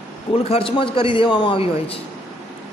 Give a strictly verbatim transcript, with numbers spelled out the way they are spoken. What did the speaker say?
કુલ ખર્ચમાં જ કરી દેવામાં આવી હોય છે.